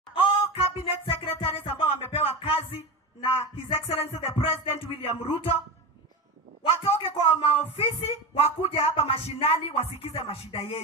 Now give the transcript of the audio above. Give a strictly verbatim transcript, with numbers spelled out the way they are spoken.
All cabinet secretaries ambao wamepewa kazi na His Excellency the President William Ruto watoke kwa maofisi wakuja hapa mashinani wasikize mashida yetu.